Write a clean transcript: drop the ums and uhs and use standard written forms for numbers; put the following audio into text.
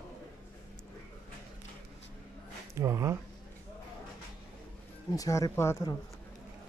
Aha. Yung si Harry Potter, oh.